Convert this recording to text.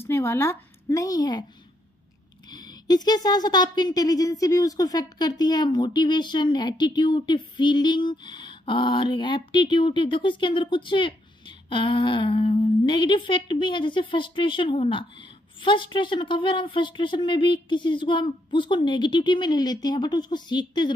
वाला नहीं है। इसके साथ साथ आपकी इंटेलिजेंसी भी उसको इफेक्ट करती है, motivation, attitude, feeling और एप्टीट्यूड। देखो इसके अंदर कुछ नेगेटिव इफेक्ट भी है, जैसे फ्रस्ट्रेशन होना। फ्रस्ट्रेशन काफी बार हम फ्रस्ट्रेशन में भी किसी चीज़ को हम उसको नेगेटिविटी में ले लेते हैं, बट उसको सीखते।